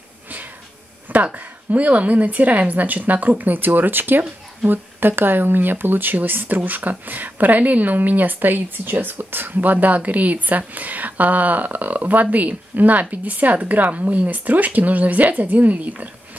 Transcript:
Так, мыло мы натираем, значит, на крупной терочке. Вот такая у меня получилась стружка. Параллельно у меня стоит сейчас вот вода греется. Воды на 50 грамм мыльной стружки нужно взять 1 литр.